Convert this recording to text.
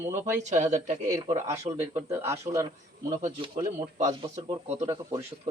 মুনাফাই 6,000 টাকা। এরপর আসল বের করতে, আসল আর মুনাফা যোগ করলে মোট 5 বছর পর কত টাকা পরিশোধ।